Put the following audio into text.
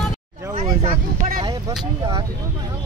જવું હોય. આ બસ.